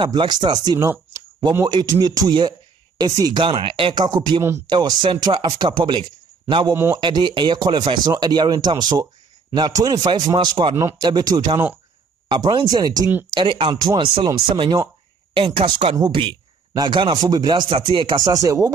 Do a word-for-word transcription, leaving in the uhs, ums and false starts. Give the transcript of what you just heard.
Black Stars team no wɔn etumi etuyɛ efi Ghana ɛka kɔpie mu ɛwɔ Central Africa Republic na wɔn ɛde ɛyɛ qualifiers no ɛde arentam so. Na twenty-five man squad no ɛbɛto dwa no, aberanteɛ ne din ɛde Antoine Serlom Semenyo ɛnka squad ho bi, na Ghanafoɔ bebree astart kasa sɛ wɔn.